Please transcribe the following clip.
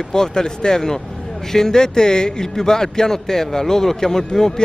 Porta all'esterno, scendete al piano terra, loro lo chiamano il primo piano.